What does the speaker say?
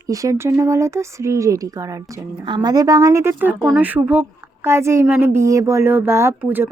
কিসের জন্য বলো তো? শ্রী রেডি করার জন্য। আমাদের বাঙালিদের তো কোনো শুভ কাজেই, মানে বিয়ে বলো বা পুজো।